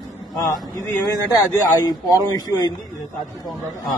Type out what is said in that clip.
ఇది ఏమైందంటే అది ఈ పూర్వం ఇష్యూ అయింది. ఇది.